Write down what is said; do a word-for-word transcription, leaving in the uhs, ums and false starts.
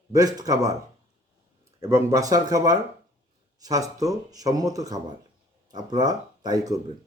Best খাবার এবং বাসার খাবার, স্বাস্থ্যসম্মত খাবার, আপনারা তাই করবেন।